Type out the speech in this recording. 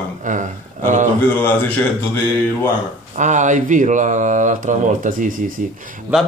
Ah, Ha rotto il vetro della 600 di Luana. Ah, è vero, l'altra volta, sì. Va.